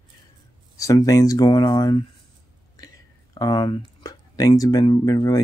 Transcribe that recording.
Some things going on. Things have been really